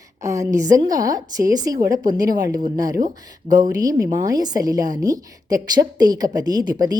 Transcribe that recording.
నిజంగా చేసి కూడా పొందిన వాళ్ళు ఉన్నారు. గౌరీ మిమాయ సలిలాని తెక్షప్తైకపది ద్విపదీ.